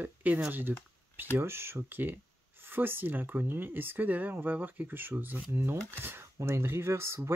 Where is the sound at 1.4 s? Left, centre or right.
Right.